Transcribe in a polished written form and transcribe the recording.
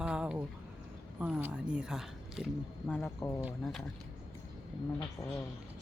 ว นี่ค่ะ เป็นมะละกอนะคะ เป็นมะละกอ